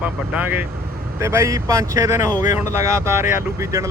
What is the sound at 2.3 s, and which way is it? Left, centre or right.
Speech, left.